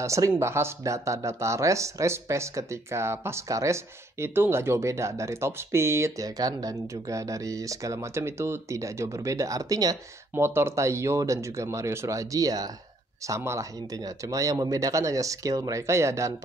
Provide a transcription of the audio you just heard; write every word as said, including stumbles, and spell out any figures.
Sering bahas data-data race, race pace ketika pasca race itu nggak jauh beda dari top speed ya kan, dan juga dari segala macam itu tidak jauh berbeda. Artinya motor Taiyo dan juga Mario Suryo Aji ya sama lah intinya. Cuma yang membedakan hanya skill mereka ya dan.